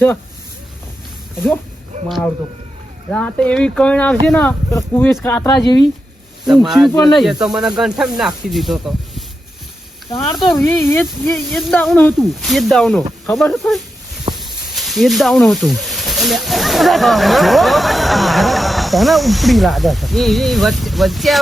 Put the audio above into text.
જો માર તો રાતે એવી કણ આવશે ને પેલા કુવેશ કાતરા જેવી, ઊંચી પણ નહીં. તો મને ગંઠમ નાખી દીધો તો. તાર તો એ જ દાવણું હતું, એ જ દાવનો ખબર હતું, એ જ દાવણું હતું. એટલે તને ઉપડી લાગે છે. ઈ વચ્ચે.